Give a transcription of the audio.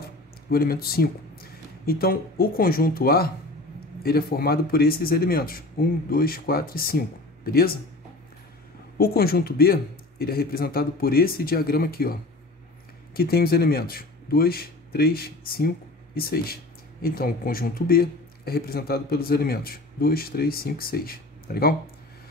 O elemento 5. Então, o conjunto A, ele é formado por esses elementos, 1, 2, 4 e 5, beleza? O conjunto B, ele é representado por esse diagrama aqui, ó, que tem os elementos 2, 3, 5 e 6. Então, o conjunto B é representado pelos elementos 2, 3, 5 e 6, tá legal?